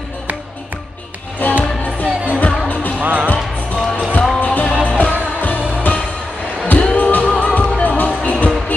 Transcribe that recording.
Ma.